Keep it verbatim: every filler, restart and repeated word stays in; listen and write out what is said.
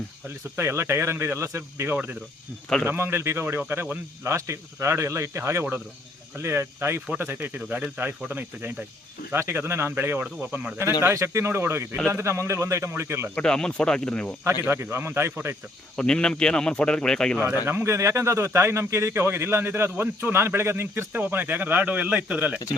ಅಲ್ಲಿ ಸುತ್ತ ಎಲ್ಲ ಟೈರ್ ಅಂಗಡಿ ಎಲ್ಲ ಸೇರಿ ಬೀಗ ಹೊಡೆದಿದ್ರು. ನಮ್ಮ ಅಂಗಡಿಯಲ್ಲಿ ಬೀಗ ಹೊಡಿಬೇಕಾದ್ರೆ ಒಂದು ಲಾಸ್ಟ್ ರಾಡು ಎಲ್ಲ ಇಟ್ಟು ಹಾಗೆ ಹೊಡೆದ್ರು. ಅಲ್ಲಿ ತಾಯಿ ಫೋಟೋ ಸಹಿತ ಇಟ್ಟಿದ್ರು, ಗಾಡಿಯಲ್ಲಿ ತಾಯಿ ಫೋಟೋನ ಇತ್ತು ಜಾಯಿಂಟ್ ಆಗಿ. ಲಾಸ್ಟಿಗೆ ಅದನ್ನೇ ನಾನು ಬೆಳಗ್ಗೆ ಹೊಡೆದು ಓಪನ್ ಮಾಡಿದೆ. ತಾಯಿ ಶಕ್ತಿ ನೋಡಿ ಓಡೋಗಿದ್ದು, ಇಲ್ಲ ಅಂದ್ರೆ ನಮ್ಮ ಅಂಗಡಿಯಲ್ಲಿ ಒಂದು ಐಟಮ್ ಉಳಿತಿರ್ಲಿಲ್ಲ. ಬಟ್ ಅಮ್ಮನ ಫೋಟೋ ಹಾಕಿದ್ರಿ ನೀವು? ಹಾಕಿದ್ದು ಹಾಕಿದ್ದು ಅಮ್ಮನ ತಾಯಿ ಫೋಟೋ ಇತ್ತು. ನಿಮ್ಮ ನಂಬಿಕೆ ಏನು, ಅಮ್ಮನ ಫೋಟೋ ಬೆಳಕಾಗಿಲ್ಲ? ಅದೇ ನಮ್ಗೆ ಯಾಕಂದ್ರೆ ಅದು ತಾಯಿ ನಂಬಿಕೆ ಇದಕ್ಕೆ ಹೋಗಿದ್ದು, ಇಲ್ಲ ಅಂದಿದ್ರೆ ಅದು ಒಂಚೂರು ನಾನು ಬೆಳಗ್ಗೆ ನಿಂಗೆ ತಿರ್ಸ್ತೆ ಓಪನ್ ಆಯ್ತು, ಯಾಕಂದ್ರೆ ರಾಡು ಎಲ್ಲ ಇತ್ತು ಅದರಲ್ಲಿ.